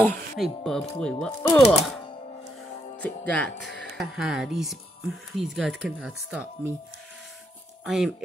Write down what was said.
Hey, Bubs, wait, what? Ugh! Take that. Haha, these guys cannot stop me. I am.